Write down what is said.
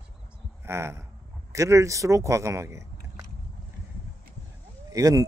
아, 그럴수록 과감하게. 이건.